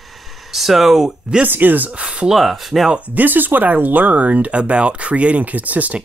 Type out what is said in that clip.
So this is fluff. Now, this is what I learned about creating consistent